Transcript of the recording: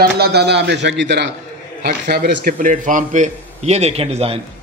अल्लाह ताला हमेशा की तरह हक फैब्रिक्स के प्लेटफॉर्म पे ये देखें डिज़ाइन।